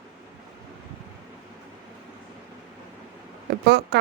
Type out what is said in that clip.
ഇപ്പോൾ